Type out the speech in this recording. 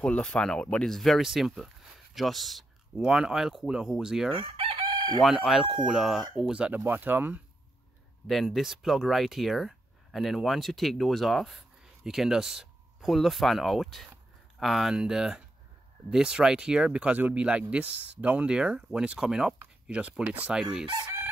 Pull the fan out. But it's very simple. Just one oil cooler hose here, one oil cooler hose at the bottom, then this plug right here, and then once you take those off, you can just pull the fan out. And this right here, because it will be like this down there when it's coming up, you just pull it sideways.